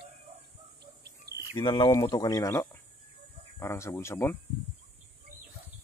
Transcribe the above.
Dinalawa mo to kanina, no? Parang sabon-sabon.